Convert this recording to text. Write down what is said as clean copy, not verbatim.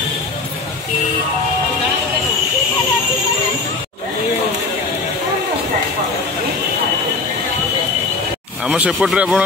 ଆମ ସେପଟରେ ଆପଣ।